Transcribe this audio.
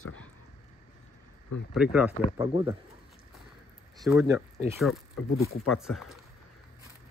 Прекрасная погода. Сегодня еще буду купаться.